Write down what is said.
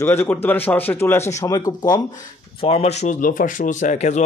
যোগাযোগ করতে পারেন, সরাসরি চলে আসেন, সময় খুব কম। Formal shoes, loafer shoes, casual.